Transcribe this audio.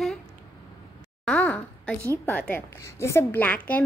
हाँ, अजीब बात है, जैसे ब्लैक एंड।